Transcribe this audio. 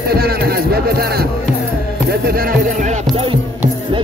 በቦታና ንሓዝ፣ በቦታና፣ በቦታና ወገን ምዕራብ ዳዊት።